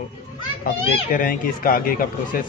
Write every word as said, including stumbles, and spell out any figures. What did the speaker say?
आप देखते रहें कि इसका आगे का प्रोसेस।